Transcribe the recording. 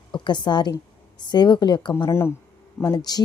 ఒక్కసారి సేవకుల యొక్క మరణం మన.